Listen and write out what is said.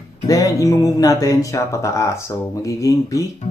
Then, i-move natin siya pataas. So, magiging B.